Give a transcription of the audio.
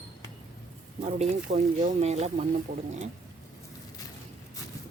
மறுபடியும் கொஞ்சம் மேலே மண் போடுங்க.